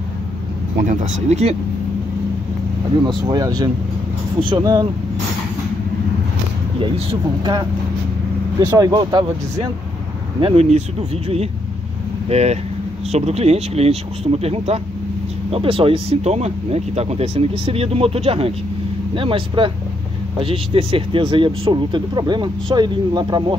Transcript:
Vamos tentar sair daqui. Ali o nosso Voyage funcionando. E é isso, vamos cá. Pessoal, igual eu estava dizendo, né, no início do vídeo aí, sobre o cliente costuma perguntar. Então, pessoal, esse sintoma, né, que está acontecendo aqui seria do motor de arranque, né? Mas para a gente ter certeza aí absoluta do problema, só ele indo lá para a